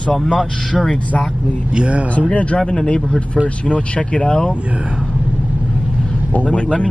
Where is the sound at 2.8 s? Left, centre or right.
Left.